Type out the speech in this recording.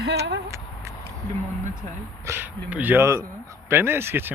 Limonlu çay. Limonlu Ya su. Ben es geçeyim.